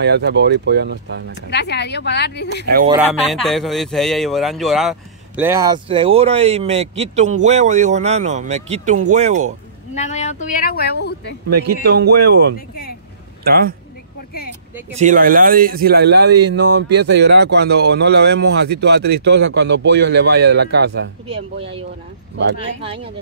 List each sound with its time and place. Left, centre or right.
0.0 s speech: right
1.3 s speech: left
2.6 s speech: right
2.9 s a man's voice: centre
9.9 s speech: centre
11.6 s speech: right
12.5 s speech: left
13.4 s a man's voice: right
15.0 s a man's voice: right
21.5 s a man's voice: centre